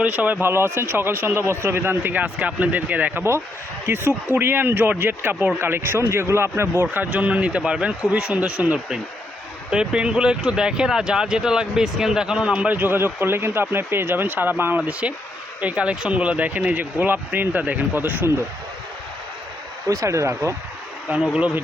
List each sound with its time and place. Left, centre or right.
0.0 s speech: right
0.4 s speech: right
2.2 s speech: right
3.8 s speech: right
6.9 s speech: right
12.8 s speech: right
19.9 s speech: right
21.1 s speech: right